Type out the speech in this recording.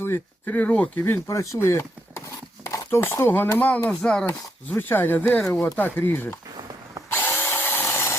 3 роки він працює. Товстого нема в нас зараз. Звичайне дерево, так ріже.